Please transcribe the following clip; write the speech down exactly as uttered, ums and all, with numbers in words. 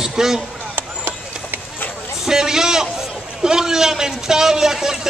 Se dio un lamentable acontecimiento.